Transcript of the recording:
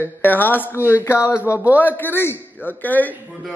In high school and college, my boy could eat, okay?